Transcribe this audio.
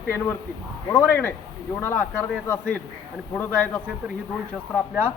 पेनवरती, बरोबर आहे की नाही? जीवनाला आकार द्यायचा असेल आणि पुढं जायचं असेल तर ही दोन शस्त्र आपल्या.